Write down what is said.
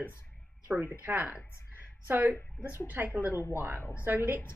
Through the cards. So this will take a little while. So let's